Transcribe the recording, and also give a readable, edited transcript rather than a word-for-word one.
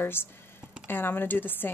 And I'm going to do the same.